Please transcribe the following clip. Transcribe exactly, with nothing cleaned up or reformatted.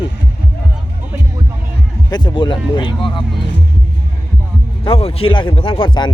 เพชรบูรณ์ละหมื่น เขาก็ขี่ลากขึ้นไปทางคอนสาร